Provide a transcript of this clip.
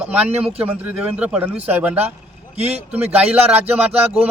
मान्य मुख्यमंत्री देवेंद्र फडणवीस साहेबांना की तुम्ही गाईला राज्यमाता.